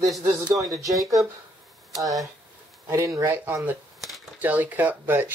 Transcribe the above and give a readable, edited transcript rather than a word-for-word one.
This is going to Jacob. I didn't write on the deli cup, but